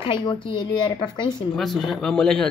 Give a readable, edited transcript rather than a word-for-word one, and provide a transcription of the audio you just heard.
Caiu aqui, ele era pra ficar em cima. Vai sujar, vai molhar a.